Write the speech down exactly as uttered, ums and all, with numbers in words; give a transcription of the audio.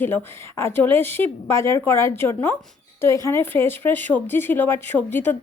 আর চলে এসেছি বাজার করার জন্য। তো এখানে ফ্রেশ ফ্রেশ সবজি ছিল, বাট সবজি তো।